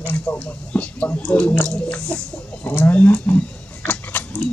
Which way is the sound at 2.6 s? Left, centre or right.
Left.